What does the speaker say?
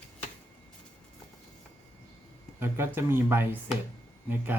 แล้วก็จะมีใบเสร็จในการ